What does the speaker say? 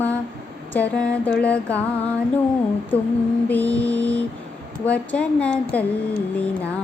ಚರಣದೊಳಗಾನು ತುಂಬಿ ವಚನದಲ್ಲಿ.